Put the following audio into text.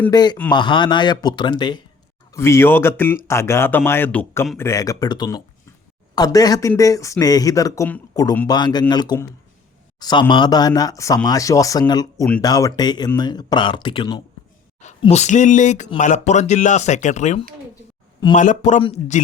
മഹാനായ പുത്രന്റെ വിയോഗത്തിൽ അഗാധമായ ദുഃഖം രേഖപ്പെടുത്തുന്നു. അദ്ദേഹത്തിന്റെ സ്നേഹിതർക്കും കുടുംബാംഗങ്ങൾക്കും സമാധാന സമാശ്വാസങ്ങൾ ഉണ്ടാവട്ടെ എന്ന് പ്രാർത്ഥിക്കുന്നു. മുസ്ലിം ലീഗ് മലപ്പുറം ജില്ലാ സെക്രട്ടറിയും മലപ്പുറം.